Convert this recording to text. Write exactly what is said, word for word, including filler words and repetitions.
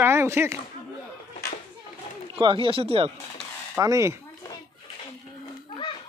আয় উঠিক। কোৱা, কি আছে ইয়াত? পানী।